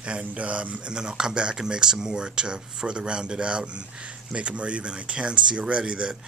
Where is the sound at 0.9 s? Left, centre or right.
Centre.